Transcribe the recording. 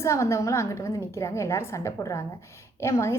வந்தவங்களும் அங்கிட்டு வந்து நிற்கிறாங்க. எல்லோரும் சண்டை போடுறாங்க. என் மகன்.